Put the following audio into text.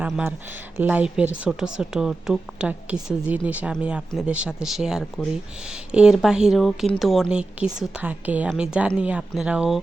আমার লাইফের ছোট ছোট টুকটাক কিছু জিনিস আমি আপনাদের সাথে শেয়ার করি। এর বাহিরেও কিন্তু অনেক কিছু থাকে, আমি জানি আপনারাও।